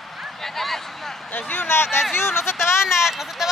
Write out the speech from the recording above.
That's you, Nat. That's you. No se te va, Nat. No se te va.